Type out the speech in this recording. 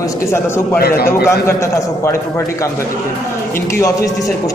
उसके साथ अशोक पाड़े रहता, वो काम करता था, अशोक पाड़े प्रॉपर्टी काम करते थे। इनकी ऑफिस थी सर।